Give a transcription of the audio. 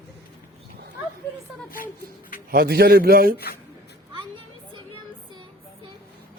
Aferin sana Ponçik. Hadi gel İbrahim. Annemi seviyor musun?